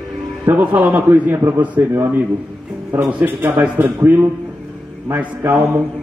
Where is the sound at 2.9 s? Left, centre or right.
Centre.